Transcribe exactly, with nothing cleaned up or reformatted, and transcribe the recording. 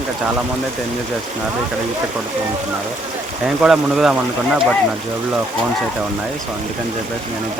ఇంకా చాలా మంది అయితే ఎంజాయ్ చేస్తున్నారు, ఇక్కడ ఈత కొడుతూ ఉంటున్నారు. నేను కూడా మునుగుదాం అనుకున్నా, బట్ నా జేబులో ఫోన్స్ అయితే ఉన్నాయి. సో అందుకని చెప్పేసి నేనైతే.